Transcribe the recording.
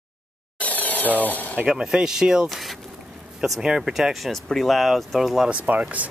So I got my face shield, got some hearing protection. It's pretty loud, throws a lot of sparks.